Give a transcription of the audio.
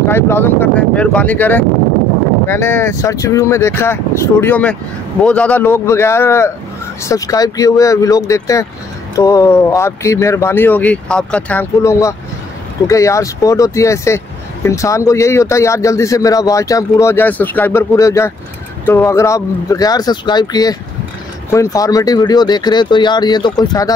Subscribe लाज़म कर दें, मेहरबानी करें। मैंने सर्च व्यू में देखा है, स्टूडियो में बहुत ज़्यादा लोग बगैर सब्सक्राइब किए हुए व्लॉग देखते हैं, तो आपकी मेहरबानी होगी, आपका थैंकफुल होऊंगा, क्योंकि यार सपोर्ट होती है इससे इंसान को। यही होता है यार जल्दी से मेरा वॉच टाइम पूरा हो जाए, सब्सक्राइबर पूरे हो जाए। तो अगर आप बगैर सब्सक्राइब किए कोई इन्फॉर्मेटिव वीडियो देख रहे हैं तो यार ये तो कोई फ़ायदा।